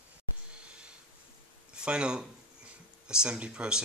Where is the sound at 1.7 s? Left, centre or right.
Centre.